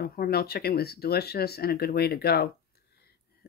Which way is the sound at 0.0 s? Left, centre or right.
Left.